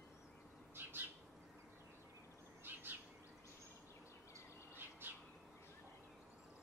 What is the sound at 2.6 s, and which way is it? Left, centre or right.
Bird, right.